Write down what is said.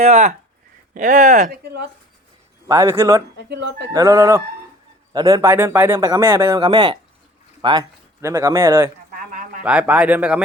ว่ะ เออ ไปขึ้นรถ ไป ไปขึ้นรถ ไปขึ้นรถ ไป เร็วเร็วเร็วเร็ว เดินไป เดินไป เดินไปกับแม่ ไปกับแม่ ไป เดินไปกับแม่เลย มา มา มา ไป ไป เดินไปกับแม่